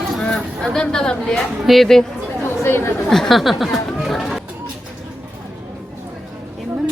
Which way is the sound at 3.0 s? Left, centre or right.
Centre.